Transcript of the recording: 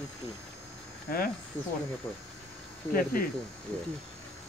Two spoon. Eh? Two spoon you put. Two of the big spoon. Yeah.